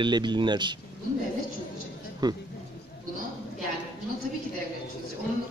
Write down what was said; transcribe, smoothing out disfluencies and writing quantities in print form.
Verilebilir? Bunu devlet çözecek. Bunu tabii ki devlet çözecek. Onun